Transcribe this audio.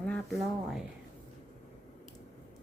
ลาบลอย